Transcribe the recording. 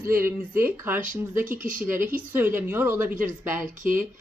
Sözlerimizi karşımızdaki kişilere hiç söylemiyor olabiliriz belki.